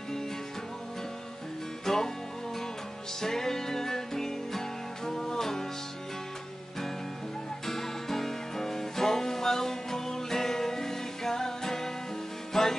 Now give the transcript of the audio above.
Noqu seni rosi. Vou mau voleka mai.